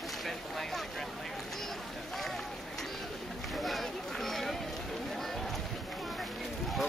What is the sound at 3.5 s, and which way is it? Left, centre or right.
Run, centre.